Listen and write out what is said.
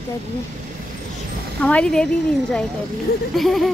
कर रही हूँ, हमारी बेबी भी इंजॉय कर रही है।